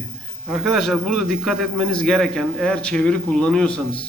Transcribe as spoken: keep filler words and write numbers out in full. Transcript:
Arkadaşlar, burada dikkat etmeniz gereken, eğer çeviri kullanıyorsanız.